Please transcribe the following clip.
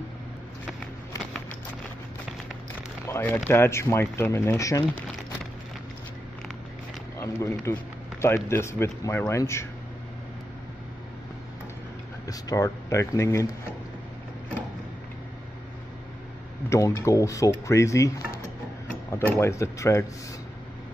I attach my termination. I'm going to tighten this with my wrench. Start tightening it. Don't go so crazy, otherwise the threads